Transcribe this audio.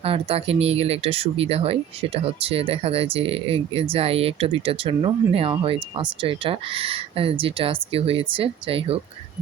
আর তাকে নিয়ে গেলে একটা সুবিধা হয়, সেটা হচ্ছে দেখা যায় যে যাই একটা দুইটার জন্য নেওয়া হয় 5-6টা, যেটা আজকে হয়েছে। যাই হোক।